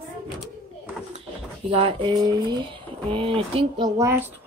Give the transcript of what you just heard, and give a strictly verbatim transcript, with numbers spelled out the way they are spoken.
We got a, and I think the last